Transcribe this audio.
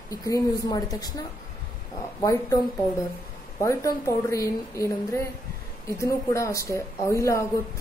ಈ cream use ಮಾಡಿದ ತಕ್ಷಣ white tone powder. White tone powder ಏನಂದರೆ ಇದನ್ನು ಕೂಡ ಅಷ್ಟೇ ಆಯಿಲ್ ಆಗೋ.